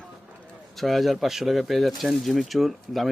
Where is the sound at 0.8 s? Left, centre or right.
Centre.